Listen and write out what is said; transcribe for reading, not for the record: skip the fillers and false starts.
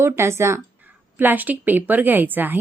छोटासा plastic paper घ्यायचा आहे.